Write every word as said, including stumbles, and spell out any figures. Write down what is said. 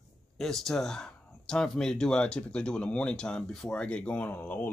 It's uh, time for me to do what I typically do in the morning time before I get going on a whole